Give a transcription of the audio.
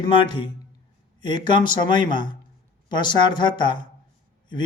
માંથી એકમ સમયમાં પસાર થતા.